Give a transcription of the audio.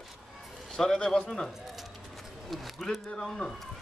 Sir यतै बस्नु न, गुलेल लिएर आउनु न।